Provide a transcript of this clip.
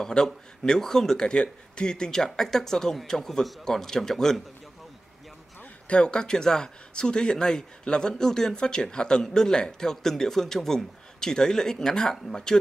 Hoạt động nếu không được cải thiện thì tình trạng ách tắc giao thông trong khu vực còn trầm trọng hơn. Theo các chuyên gia, xu thế hiện nay là vẫn ưu tiên phát triển hạ tầng đơn lẻ theo từng địa phương trong vùng, chỉ thấy lợi ích ngắn hạn mà chưa.